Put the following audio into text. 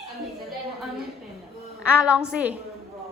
อ่ะ ลองสิ